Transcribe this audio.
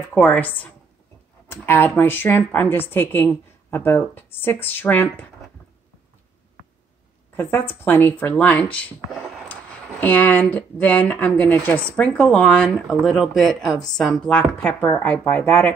Of course, add my shrimp. I'm just taking about 6 shrimp because that's plenty for lunch. And then I'm going to just sprinkle on a little bit of some black pepper. I buy that at